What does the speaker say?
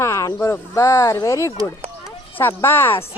छान, बरोबर, very good, शाबास.